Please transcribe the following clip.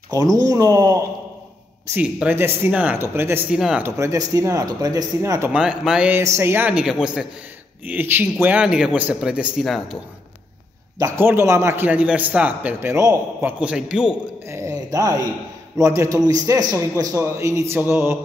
Con uno, sì, predestinato, predestinato, predestinato, predestinato, ma è 6 anni che questo è, 5 anni che questo è predestinato. D'accordo la macchina di Verstappen, però qualcosa in più, dai, lo ha detto lui stesso che in questo inizio.